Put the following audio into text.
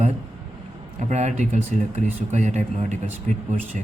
બાદ આપણે article select કરીશું, કયા ટાઈપનો article, speed post છે.